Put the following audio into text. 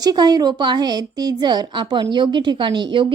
अशी काही रोपं आहेत ती जर आपण योग्य ठिकाणी योग्य